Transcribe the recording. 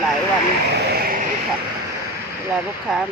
ลายวัน นี่ค่ะ เวลาลูกค้า